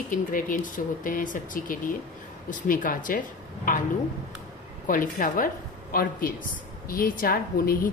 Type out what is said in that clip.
Ingredients जो होते हैं सब्जी के लिए, उसमें गाजर, आलू, कॉलीफ्लावर और बीन्स, ये चार होने ही।